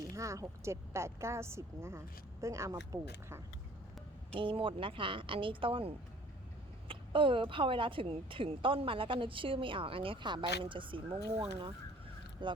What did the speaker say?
5 6 7 8 9 10 นะคะ เพิ่งเอามาปลูกค่ะ มีหมดนะคะ อันนี้ต้น พอเวลาถึงต้นมันแล้วก็นึกชื่อไม่ออก อันนี้ค่ะ ใบมันจะสีม่วงๆเนาะ แล้ว